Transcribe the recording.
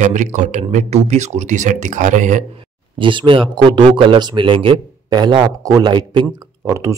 Cambric cotton में 2 piece kurti set दिखा रहे हैं, जिसमें आपको दो कलर्स मिलेंगे। पहला आपको लाइट पिंक और दूसरा।